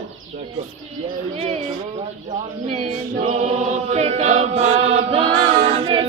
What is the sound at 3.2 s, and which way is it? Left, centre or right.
Chant, right.